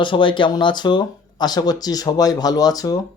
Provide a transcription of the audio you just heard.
সবাই কেমন আছো? আশা করছি সবাই ভালো আছো।